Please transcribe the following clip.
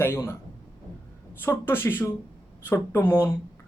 চাইও না। ছোট্ট শিশু, ছোট্ট মন।